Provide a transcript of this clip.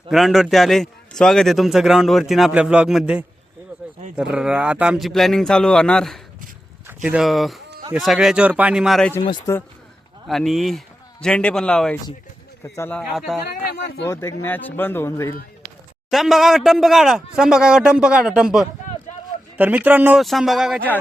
ग्राउंडवरती आले. स्वागत आहे तुमचं ग्राउंडवरती ना आपल्या ब्लॉगमध्ये. तर आता आमची प्लॅनिंग चालू होणार. तिथं हे सगळ्याच्यावर पाणी मारायचे मस्त आणि झेंडे पण लावायची. तर चला, आता बहुतेक मॅच बंद होऊन जाईल. संभा काका, टंप काढा. संभा काका, टंप काढा, टंप. तर मित्रांनो, संभा काकाच्या.